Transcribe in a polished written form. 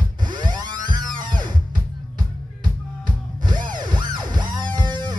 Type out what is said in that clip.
(no speech)